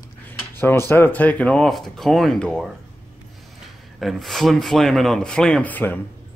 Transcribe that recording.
So instead of taking off the coin door and flim-flamming on the flam-flim,